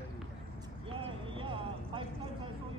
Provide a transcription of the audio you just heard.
Yeah. Five times I saw you.